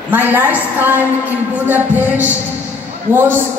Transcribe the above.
My last time in Budapest was